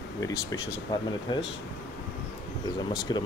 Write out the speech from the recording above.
Very spacious apartment it has. There's a mosquito